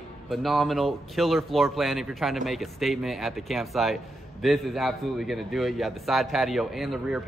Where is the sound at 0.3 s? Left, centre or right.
Centre.